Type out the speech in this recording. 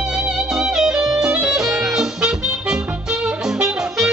(no speech)